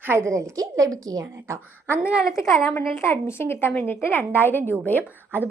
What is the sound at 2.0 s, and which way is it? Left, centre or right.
Speech, centre.